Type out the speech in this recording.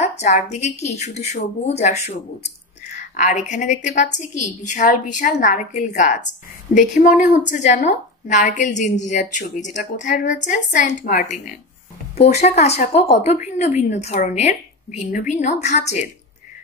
চারদিকে কি শুধু সবুজ আর সবুজ। আর এখানে দেখতে পাচ্ছি কি বিশাল বিশাল নারকেল গাছ। দেখে মনে হচ্ছে যেন নারকেল জিঞ্জিরার ছবি, যেটা কোথায় রয়েছে? সেন্ট মার্টিনে। পোশাক আশাকও কত ভিন্ন ভিন্ন ধরনের, ভিন্ন ভিন্ন ধাঁচের।